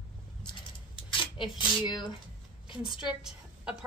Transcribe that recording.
If you constrict a part